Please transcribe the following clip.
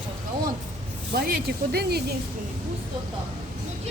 А он багетик один единственный, пустота.